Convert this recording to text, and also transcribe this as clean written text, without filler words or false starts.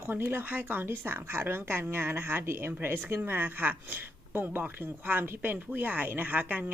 คนที่เลือกไพ่กองที่ 3 ค่ะ เรื่องการงานนะคะ The Empress ขึ้นมาค่ะ บ่งบอกถึงความที่เป็นผู้ใหญ่นะคะ การ